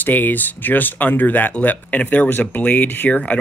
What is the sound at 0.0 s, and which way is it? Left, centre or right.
Speech, left.